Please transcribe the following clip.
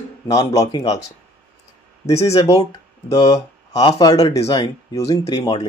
Non-blocking also. This is about the half adder design using three modulators.